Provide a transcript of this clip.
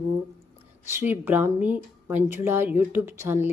Shri Brahmi Manjula YouTube channel.